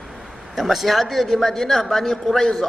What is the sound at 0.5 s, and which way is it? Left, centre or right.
A man's voice, centre.